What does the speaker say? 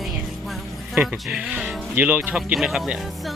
ยูโรชอบกินไหมครับเนี่ย